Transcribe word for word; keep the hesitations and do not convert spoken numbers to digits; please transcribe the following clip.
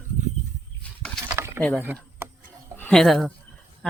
এই দেখো, এই দেখো।